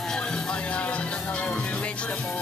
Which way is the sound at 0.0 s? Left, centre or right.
Centre.